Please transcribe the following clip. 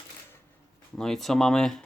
No i co mamy?